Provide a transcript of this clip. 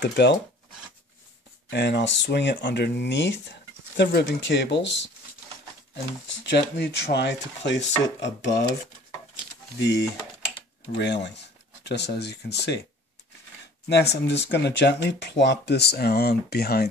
The belt, and I'll swing it underneath the ribbon cables and gently try to place it above the railing, just as you can see. Next, I'm just going to gently plop this on behind.